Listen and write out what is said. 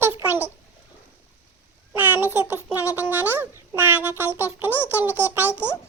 చేసుకోండి. మా అమ్మ చూపిస్తున్న విధంగానే బాగా కలిపేసుకుని కిందకి పైకి.